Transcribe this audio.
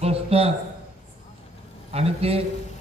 बसतात आणि ते.